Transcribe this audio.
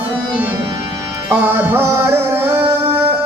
आधार.